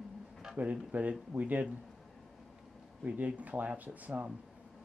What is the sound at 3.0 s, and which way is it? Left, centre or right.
Speech, right.